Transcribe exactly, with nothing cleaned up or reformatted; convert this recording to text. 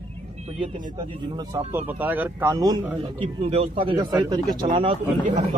तो ये थे नेताजी जिन्होंने साफ तौर बताया, अगर कानून की व्यवस्था को अगर सही तरीके से चलाना हो तो उनके।